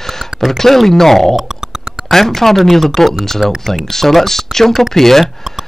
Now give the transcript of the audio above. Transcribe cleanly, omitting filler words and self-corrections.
But clearly not. I haven't found any other buttons, I don't think. So let's jump up here.